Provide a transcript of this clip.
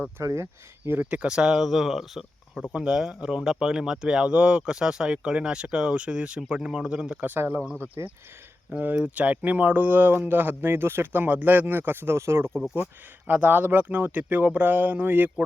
ಅಂಥೇಳಿ ಈ ರೀತಿ ಕಸ ಅದು ಹೊಡ್ಕೊಂಡು ರೌಂಡಪ್ ಆಗಲಿ ಮತ್ತು ಯಾವುದೋ ಕಸ ಕಳೆನಾಶಕ ಔಷಧಿ ಸಿಂಪಡಣೆ ಮಾಡೋದ್ರಿಂದ ಕಸ ಎಲ್ಲ ಒಣಗ್ತೈತಿ. ಇದು ಚಾಟ್ನಿ ಮಾಡೋದು ಒಂದು 15 ದಿವ್ಸ ಇರ್ತದೆ. ಮೊದಲೇ ಇದನ್ನ ಕಸದ ಔಷಧಿ ಹೊಡ್ಕೋಬೇಕು. ಅದಾದ ಬಳಿಕ ನಾವು ತಿಪ್ಪೆ ಗೊಬ್ಬರನು ಈಗ.